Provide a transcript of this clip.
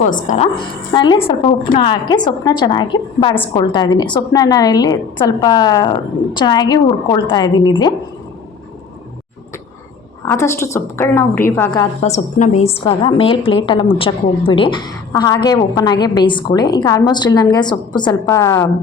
ಅದಕ್ಕೋಸ್ಕರ ನಾನಿಲ್ಲಿ ಸ್ವಲ್ಪ ಉಪ್ಪನ್ನ ಹಾಕಿ ಸೊಪ್ಪನ್ನ ಚೆನ್ನಾಗಿ ಬಾಡಿಸ್ಕೊಳ್ತಾ ಇದ್ದೀನಿ. ಸೊಪ್ಪನ್ನ ನಾನಿಲ್ಲಿ ಸ್ವಲ್ಪ ಚೆನ್ನಾಗಿ ಹುರ್ಕೊಳ್ತಾ ಇದ್ದೀನಿ ಇಲ್ಲಿ. ಆದಷ್ಟು ಸೊಪ್ಪುಗಳನ್ನ ಹುರಿಯುವಾಗ ಅಥವಾ ಸೊಪ್ಪನ್ನ ಬೇಯಿಸುವಾಗ ಮೇಲೆ ಪ್ಲೇಟೆಲ್ಲ ಮುಚ್ಚಕ್ಕೆ ಹೋಗಬೇಡಿ, ಹಾಗೆ ಓಪನ್ ಆಗಿ ಬೇಯಿಸ್ಕೊಳ್ಳಿ. ಈಗ ಆಲ್ಮೋಸ್ಟ್ ಇಲ್ಲಿ ನನಗೆ ಸೊಪ್ಪು ಸ್ವಲ್ಪ.